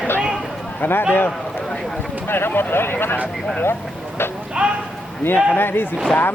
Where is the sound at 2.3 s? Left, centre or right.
Left.